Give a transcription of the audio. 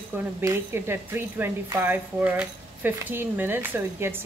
Going to bake it at 325 for 15 minutes so it gets